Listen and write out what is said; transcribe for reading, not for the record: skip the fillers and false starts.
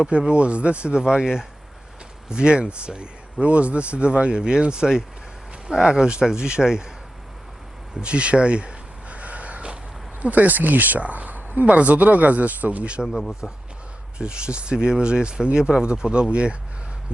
Było zdecydowanie więcej. Było zdecydowanie więcej. No jakoś tak dzisiaj no to jest nisza. Bardzo droga zresztą nisza, no bo to przecież wszyscy wiemy, że jest to nieprawdopodobnie.